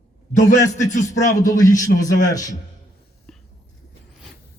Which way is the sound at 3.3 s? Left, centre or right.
Centre.